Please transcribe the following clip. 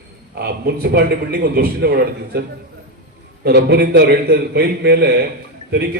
ಆ municipality building ಒಂದು ವರ್ಷದಿಂದ ಓಡಾಡ್ತೀನಿ ಸರ್. ನಾನು ಒಬ್ಬನಿಂದ ಅವ್ರು ಹೇಳ್ತಾ ಇದ್ರು, ಫೈಲ್ ಮೇಲೆ ತನಿಖೆ.